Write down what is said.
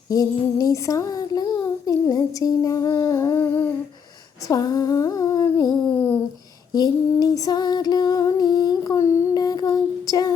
ఎన్నిసార్లు పిలిచినా స్వామి, ఎన్నిసార్లు నీ కొండకొచ్చా.